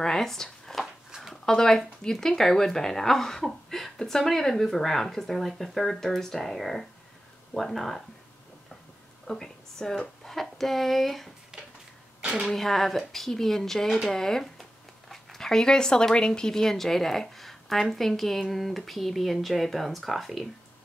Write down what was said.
Memorized. Although you'd think I would by now, but so many of them move around because they're like the third Thursday or whatnot. Okay, so Pet Day. Then we have PB&J Day. How are you guys celebrating PB&J Day? I'm thinking the PB&J Bones Coffee.